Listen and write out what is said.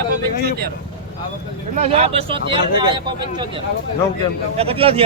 કેટલા છે? 213 175. કેટલા થયા?